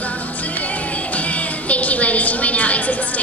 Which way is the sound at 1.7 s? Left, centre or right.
Left.